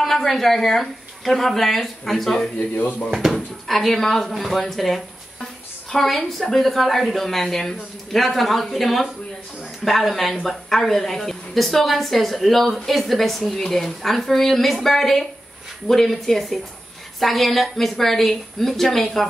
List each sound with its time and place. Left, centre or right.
0.0 s speech: centre
2.8 s speech: left
3.2 s speech: centre